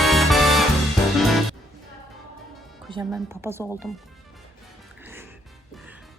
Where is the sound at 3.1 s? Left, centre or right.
Centre.